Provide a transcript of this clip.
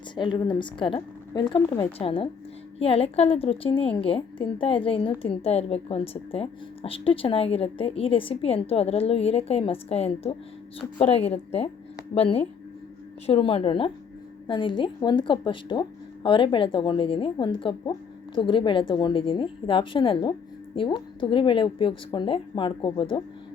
ಎಲ್ರಿಗೂ ನಮಸ್ಕಾರ. Welcome to my channel. ಈ ಹಳೆ ಕಾಲದ ರುಚಿನೇ ಹೆಂಗೆ ತಿಂತಾ ಇದ್ದರೆ ಇನ್ನೂ ತಿಂತಾ ಇರಬೇಕು ಅನಿಸುತ್ತೆ, ಅಷ್ಟು ಚೆನ್ನಾಗಿರುತ್ತೆ ಈ ರೆಸಿಪಿ ಅಂತೂ. ಅದರಲ್ಲೂ ಹೀರೆಕಾಯಿ ಮಸ್ಕಾಯಿ ಅಂತೂ ಸೂಪರಾಗಿರುತ್ತೆ. ಬನ್ನಿ ಶುರು ಮಾಡೋಣ. ನಾನಿಲ್ಲಿ 1 ಕಪ್ಪಷ್ಟು ಅವರೆಬೇಳೆ ತೊಗೊಂಡಿದ್ದೀನಿ, 1 ಕಪ್ಪು ತೊಗರಿಬೇಳೆ ತೊಗೊಂಡಿದ್ದೀನಿ. ಇದು ಆಪ್ಷನಲ್ಲು, ನೀವು ತೊಗರಿಬೇಳೆ ಉಪಯೋಗಿಸ್ಕೊಂಡೇ ಮಾಡ್ಕೋಬೋದು.